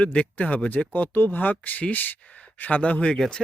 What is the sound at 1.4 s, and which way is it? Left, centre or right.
Speech, left.